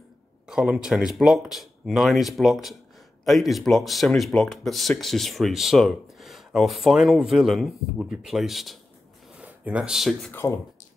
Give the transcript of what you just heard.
Column 10 is blocked, 9 is blocked, 8 is blocked, 7 is blocked, but 6 is free. So our final villain would be placed in that sixth column.